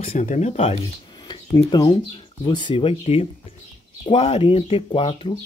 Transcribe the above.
É a metade. Então, você vai ter 44.